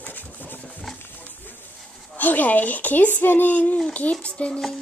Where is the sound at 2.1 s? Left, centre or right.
Left.